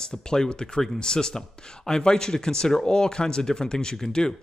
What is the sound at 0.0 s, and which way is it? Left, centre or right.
A man's voice, left.